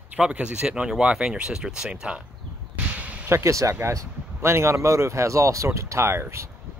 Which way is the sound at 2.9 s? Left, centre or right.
Right.